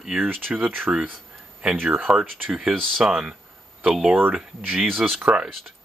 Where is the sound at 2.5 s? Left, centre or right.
Centre.